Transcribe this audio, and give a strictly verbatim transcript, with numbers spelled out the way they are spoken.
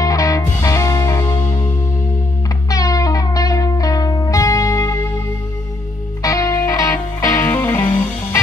(no speech)